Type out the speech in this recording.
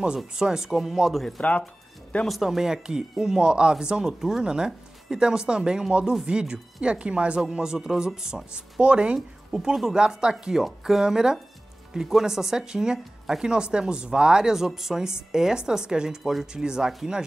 Opções como o modo retrato, temos também aqui a visão noturna, né? E temos também o modo vídeo e aqui mais algumas outras opções. Porém, o pulo do gato tá aqui, ó, câmera, clicou nessa setinha, aqui nós temos várias opções extras que a gente pode utilizar aqui na